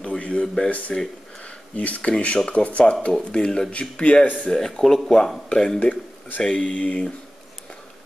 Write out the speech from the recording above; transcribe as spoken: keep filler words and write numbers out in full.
Dove ci dovrebbe essere gli screenshot che ho fatto del G P S, eccolo qua, prende sei.